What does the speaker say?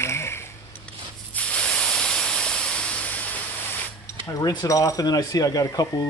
I rinse it off, and then I see I got a couple